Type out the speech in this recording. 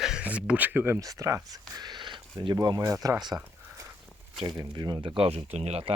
Zbuczyłem z trasy. Będzie była moja trasa. Czekaj, weźmiemy tego, żeby to nie latało.